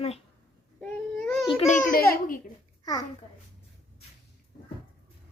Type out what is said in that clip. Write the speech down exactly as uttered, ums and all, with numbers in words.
नाही, इकडे इकडे ये बघ इकडे. हा. फोन करायचं.